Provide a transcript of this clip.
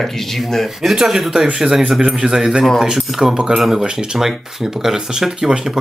Jakiś dziwny. W międzyczasie tutaj już się, zanim zabierzemy się za jedzenie, tutaj szybciutko wam pokażemy właśnie, jeszcze Mike w sumie pokaże saszetki właśnie.